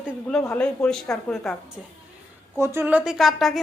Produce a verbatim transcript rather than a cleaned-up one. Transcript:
গুলো ভালোই পরিষ্কার করে কাটছে। কচুরলতি কাটটা।